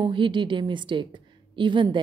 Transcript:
He did a mistake. Even then.